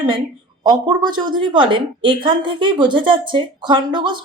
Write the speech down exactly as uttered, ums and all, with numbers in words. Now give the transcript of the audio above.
Chairman অপূর্ব চৌধুরী বলেন, এখান থেকেই বোঝা যাচ্ছে খণ্ডঘোষ।